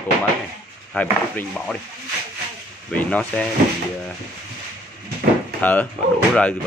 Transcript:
Cô máy này, hai bộ ring bỏ đi vì nó sẽ bị hở và đổ ra.